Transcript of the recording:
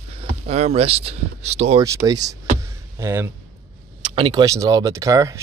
Armrest, storage space. Any questions at all about the car,